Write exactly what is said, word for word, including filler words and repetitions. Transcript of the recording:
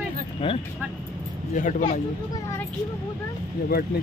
हैं, ये हट बनाई है, ये बैठने।